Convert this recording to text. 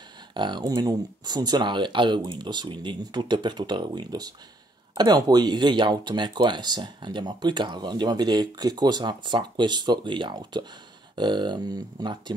Un menu funzionale alla Windows, quindi in tutto e per tutto alla Windows. Abbiamo poi il layout macOS, andiamo a applicarlo, andiamo a vedere che cosa fa questo layout. Un attimo.